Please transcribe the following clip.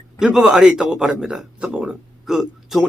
율법 아래에 있다고 말합니다. 사도 바울은 그 종을.